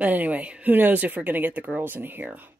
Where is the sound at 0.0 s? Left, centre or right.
Right.